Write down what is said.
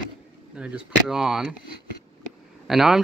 Then I just put it on. And now I'm